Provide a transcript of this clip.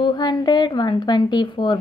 200, 124.